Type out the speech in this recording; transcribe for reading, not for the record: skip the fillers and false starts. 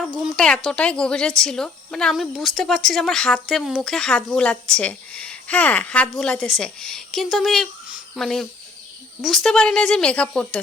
ঘুমটা এতটাই গভীরে ছিল, মানে আমি বুঝতে পারছি যে আমার হাতে মুখে হাত বুলাচ্ছে, হ্যাঁ হাত বুলাইতেছে, কিন্তু আমি মানে বুঝতে পারি না যে মেকআপ করতে।